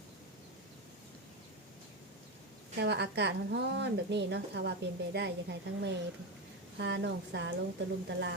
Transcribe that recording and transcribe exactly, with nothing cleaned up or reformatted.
แต่ว่าอากาศร้อนๆแบบนี้เนาะถ้าว่าเป็นไปได้อยากให้ทั้งแม่ พาน้องสาวลงตะลุมตะลาง